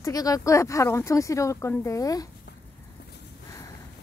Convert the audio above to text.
어떻게 갈 거야? 발 엄청 시려울 건데.